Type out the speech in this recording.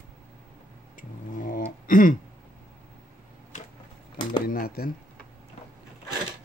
So, tanggalin natin.